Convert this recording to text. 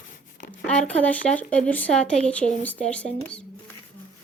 Arkadaşlar, öbür saate geçelim isterseniz.